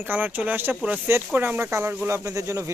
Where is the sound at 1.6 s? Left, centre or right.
Right.